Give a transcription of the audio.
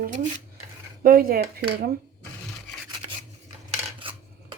Böyle yapıyorum.